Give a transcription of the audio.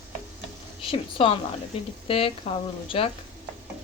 Şimdi soğanlarla birlikte kavrulacak.